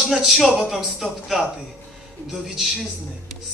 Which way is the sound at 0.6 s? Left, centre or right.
Centre.